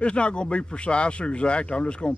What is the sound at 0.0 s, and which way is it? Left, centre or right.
A man's voice, left.